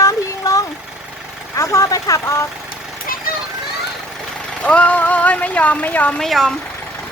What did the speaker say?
อมพิงลง เอาพ่อไปขับออก โอ้ยไม่ยอมไม่ยอมไม่ยอม